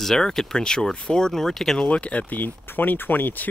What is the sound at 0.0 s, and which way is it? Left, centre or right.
Speech, centre.